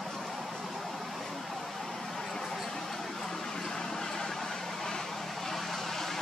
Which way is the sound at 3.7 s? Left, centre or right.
Centre.